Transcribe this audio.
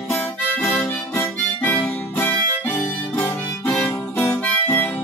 (no speech)